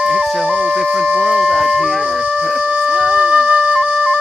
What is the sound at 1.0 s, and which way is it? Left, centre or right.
Speech, centre.